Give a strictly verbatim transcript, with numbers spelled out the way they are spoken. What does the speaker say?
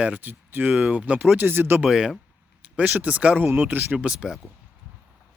На протязі доби пишете скаргу в внутрішню безпеку.